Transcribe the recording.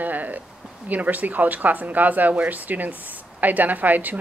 University college class in Gaza where students identified